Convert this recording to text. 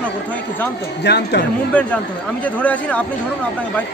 করতে হয় একটু জানতে হবে, জানতে হবে। এর মুভমেন্ট জানতে হবে। আমি যে ধরে আছি না, আপনি ধরুন, আপনাকে বাইট।